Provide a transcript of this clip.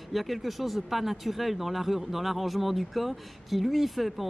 Il y a quelque chose de pas naturel dans l'arrangement du corps qui lui fait penser.